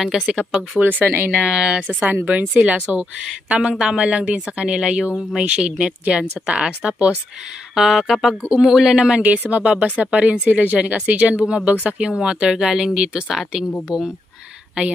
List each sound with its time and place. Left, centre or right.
0.0 s speech: centre
0.8 s speech: right
1.4 s speech: centre
1.9 s speech: right; by 8.9 s centre
8.9 s speech: right